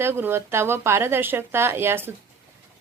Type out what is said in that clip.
गुणवत्ता व पारदर्शकता या.